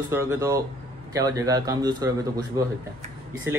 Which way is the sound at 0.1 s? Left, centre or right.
Centre.